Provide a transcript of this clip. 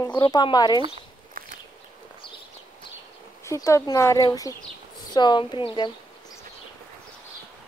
Groapa mare și tot n-am reușit să o prindem.